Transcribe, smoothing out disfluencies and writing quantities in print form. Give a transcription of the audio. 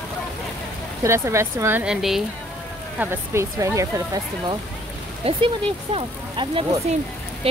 So that's a restaurant, and they have a space right here for the festival. Let's see what they sell. I've never seen.